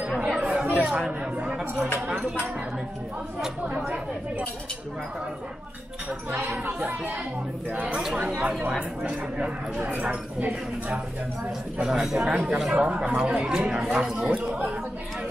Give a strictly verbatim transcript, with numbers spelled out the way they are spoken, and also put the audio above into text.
ចេះហើយមានខាត់ហើយប៉ាមានគ្នាជួនកាលទៅជាតិមានតែបាយបាយហ្នឹងហើយវាដៃបើដល់ការការបងក៏មកនេះខាងប្រាំប្រាំមួយ។